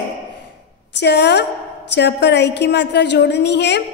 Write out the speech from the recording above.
च, च पर ऐ की मात्रा जोड़नी है।